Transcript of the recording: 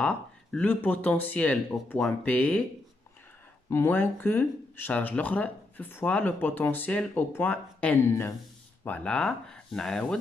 Le potentiel au point P moins Q charge الأخرى fois le potentiel au point N. Voilà. نعاود.